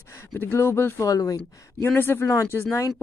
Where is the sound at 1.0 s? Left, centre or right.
Left.